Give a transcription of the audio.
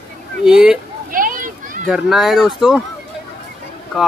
ये झरना है दोस्तों।